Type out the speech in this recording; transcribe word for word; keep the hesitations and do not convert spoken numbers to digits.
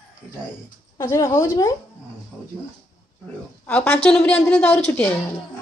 ସେଇଟା। ହଁ, ସେଟା ହେଉଛି ଭାଇ। ହଉଛି ବା, ଚଳିବ। ଆଉ ପାଞ୍ଚ ନମ୍ବର ଆଣିଥିଲେ ତ ଆହୁରି ଛୋଟିଆ ହେଇଥାନ୍ତା।